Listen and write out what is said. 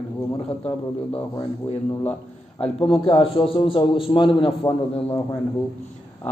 Umar Khattab റളിയല്ലാഹു അൻഹു എന്നുള്ള അല്പമൊക്കെ ആശ്വാസവും ഉസ്മാൻ ബിൻ അഫ്ഫാൻ റളിയല്ലാഹു അൻഹു.